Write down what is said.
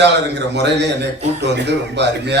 முறையில என்னை கூட்டு வந்து ரொம்ப அருமையாக.